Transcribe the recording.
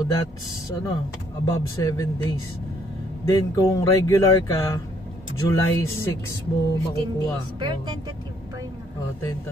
That's above 7 days. Then kung regular ka, July 6 mo makukuha. 15 days. Pero tentative pa yun. Oh, 10.